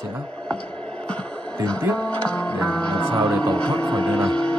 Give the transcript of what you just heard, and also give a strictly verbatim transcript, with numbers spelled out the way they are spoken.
Sẽ tìm tiếp để làm sao để tẩu thoát khỏi nơi này.